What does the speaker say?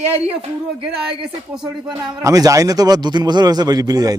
Area পুরো ঘেরা হয়ে গেছে কচুরি পানা। আমি যাই না তো, বা 2-3 বছর হয়েছে বিলে যাই।